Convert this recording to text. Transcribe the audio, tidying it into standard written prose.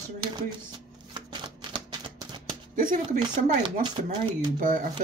Right here, please. This even could be somebody wants to marry you, but I feel